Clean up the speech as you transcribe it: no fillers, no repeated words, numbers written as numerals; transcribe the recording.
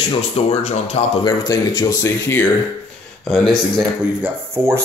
Additional storage on top of everything that you'll see here. In this example, you've got 4